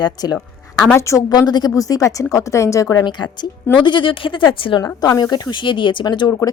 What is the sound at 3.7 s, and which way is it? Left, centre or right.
Speech, left.